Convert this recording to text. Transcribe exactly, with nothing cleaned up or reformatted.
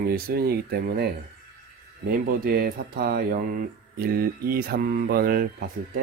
일 순위이기 때문에 메인보드의 SATA 영, 일, 이, 삼 번을 봤을 때.